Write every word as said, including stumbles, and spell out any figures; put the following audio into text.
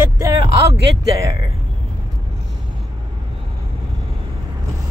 Get there, I'll get there.